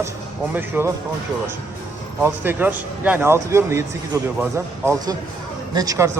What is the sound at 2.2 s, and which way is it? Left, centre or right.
A man's voice, centre.